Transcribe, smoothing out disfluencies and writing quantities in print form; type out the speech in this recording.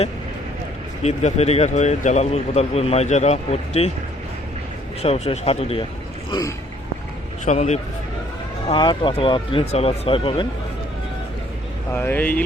ঈদগাহ ফেরিঘাট হয়ে জালালপুর, কোদালপুর, মাইজারা, পট্টি, সর্বশেষ হাটুরিয়া। স্বর্ণদ্বীপ 8 অথবা প্রিন্স আবাদ 6 পাবেন। আর এই।